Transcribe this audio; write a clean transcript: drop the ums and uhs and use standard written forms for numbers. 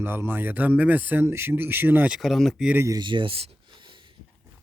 Almanya'dan. Mehmet, sen şimdi ışığını aç, karanlık bir yere gireceğiz.